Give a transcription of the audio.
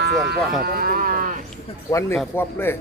ส่วนกว่า ครับ วันนี้ควบเลย